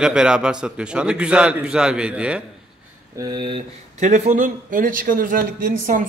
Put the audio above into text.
Beraber satılıyor şu anda. Güzel güzel bir hediye. Evet. Telefonun öne çıkan özelliklerini Samsung